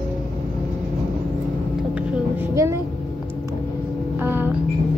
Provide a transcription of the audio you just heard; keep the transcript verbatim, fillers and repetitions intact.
Także już wiemy. A.